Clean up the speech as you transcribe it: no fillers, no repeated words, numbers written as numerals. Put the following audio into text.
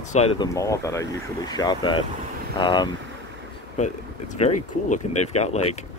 Side of the mall that I usually shop at. But it's very cool looking. They've got like